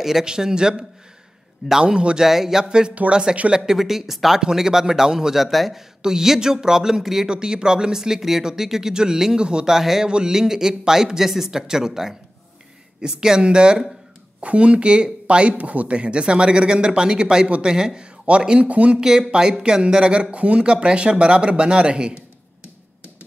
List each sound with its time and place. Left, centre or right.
0.2 s speech: centre
2.1 s speech: centre
3.1 s speech: right
3.5 s speech: centre
4.4 s speech: centre
5.4 s a man's voice: centre
6.0 s speech: centre
7.2 s speech: centre
8.2 s a man's voice: centre; by 9.8 s right
9.8 s speech: centre
10.0 s speech: right
18.7 s speech: right
18.9 s speech: centre